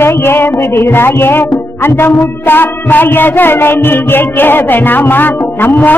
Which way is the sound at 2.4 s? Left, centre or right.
Left.